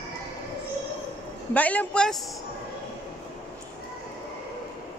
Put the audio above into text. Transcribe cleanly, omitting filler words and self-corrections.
Bailen pues.